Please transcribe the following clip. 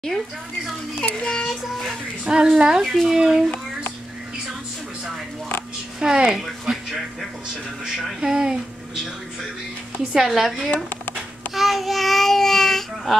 You? I love you. He's on suicide watch. Hey. Look like Jack Nicholson in The Shining. Hey. Can you say I love you?